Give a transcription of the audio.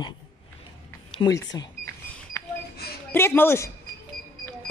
Мыльцем. Привет, малыш.